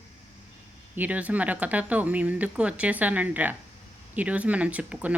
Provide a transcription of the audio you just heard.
ఈరోజు మరో కథతో మీ ముందుకు వచ్చేసానండ్రా. ఈరోజు మనం చెప్పుకున్న.